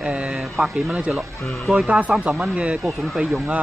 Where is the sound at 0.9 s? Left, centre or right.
Centre.